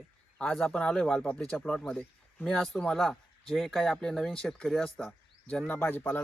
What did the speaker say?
आज आपण आलोय वालपापडीच्या प्लॉटमध्ये. मी आज तुम्हाला जे काही आपले नवीन शेतकरी असतात, ज्यांना भाजीपाला.